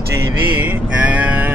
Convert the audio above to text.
TV and.